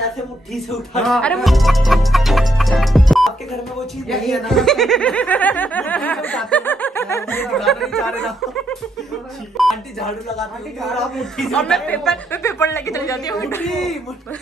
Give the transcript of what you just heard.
ऐसे मुट्ठी से उठा। अरे आपके घर में वो चीज नहीं है ना। मुट्ठी से उठाते हो ना, ये दिखाना नहीं चाह रहे ना। आंटी झाड़ू लगाती है और आप मुट्ठी से और मैं पेपर लेके चली जाती हूँ। मुट्ठी।